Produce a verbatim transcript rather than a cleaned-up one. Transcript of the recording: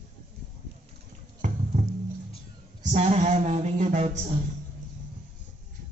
Sir, I am having a doubt, sir.